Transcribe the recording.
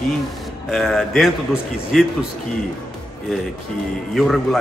Dentro dos quesitos que o regulamento.